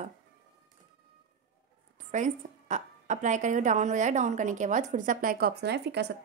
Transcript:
Friends apply करेंगे, down हो जाएगा। डाउन करने के बाद फिर से अप्लाई का ऑप्शन है, फिर कर सकते।